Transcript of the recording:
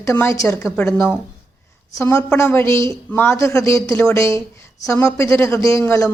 ശക്തമായി ചേർക്കപ്പെടുന്നു. സമർപ്പണം വഴി മാതൃഹൃദയത്തിലൂടെ സമർപ്പിതരുടെ ഹൃദയങ്ങളും.